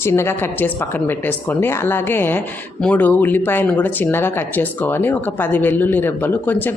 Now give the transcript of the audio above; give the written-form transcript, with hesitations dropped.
చిన్నగా కట్ చేసి పక్కన పెట్టేసుకోండి. అలాగే 3 ఉల్లిపాయలను కూడా చిన్నగా కట్ చేసుకోవాలి. ఒక 10 వెల్లుల్లి రెబ్బలు, కొంచెం.